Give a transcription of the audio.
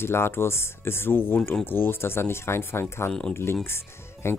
Ventilators ist so rund und groß, dass er nicht reinfallen kann, und links hängt